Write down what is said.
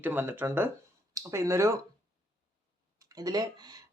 വന്നിട്ടുണ്ട്. അപ്പോൾ ഇന്നൊരു ഇതിൽ.